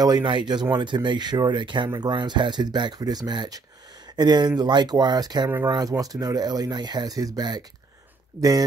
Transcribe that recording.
LA Knight just wanted to make sure that Cameron Grimes has his back for this match. And then likewise, Cameron Grimes wants to know that LA Knight has his back. Then